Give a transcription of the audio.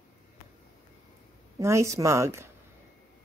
Nice mug.